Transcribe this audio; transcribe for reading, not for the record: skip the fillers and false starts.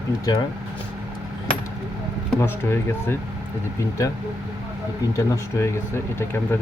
পিনটা নষ্ট হয়ে গেছে, এই যে পিনটা, এই পিনটা নষ্ট হয়ে গেছে, এটাকে আমরা।